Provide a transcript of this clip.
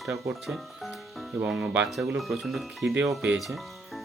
করছে এবং বাচ্চাগুলো প্রচণ্ড খিদেও পেয়েছে।